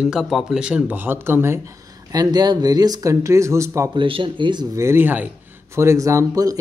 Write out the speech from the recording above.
जिनका population बहुत कम है, and there are various countries whose population is very high. For example,